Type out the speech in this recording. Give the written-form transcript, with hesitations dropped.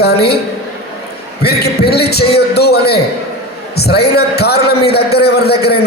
కానీ వీరికి పెళ్లి చేయొద్దు అనే సరైన కారణం మీ దగ్గర ఎవరి దగ్గర?